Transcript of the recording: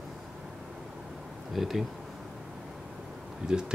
Anything? You just